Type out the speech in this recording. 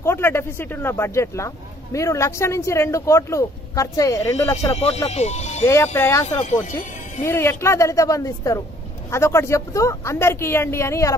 కోట్ల డెఫిసిట్ ఉన్న బడ్జెట్ల మీరు 1,00,000 నుంచి 2 కోట్లు ఖర్చు 2 లక్షల కోట్లకు వ్యయ ప్రయాసలు కోర్చి మీరు ఎట్లా దళిత బంధు ఇస్తారు? అదొకటి చెప్తూ అందరికి ఇవ్వండి అని.